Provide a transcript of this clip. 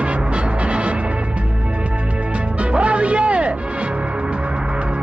வராதீங்க.